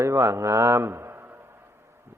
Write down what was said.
ว่างาม